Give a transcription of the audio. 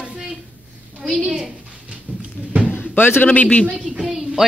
We need. Both are gonna be. Make a game.